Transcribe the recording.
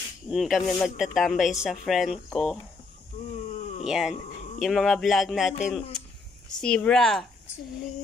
Doon kami magtatambay sa friend ko. Yan. Yung mga vlog natin. Zebra.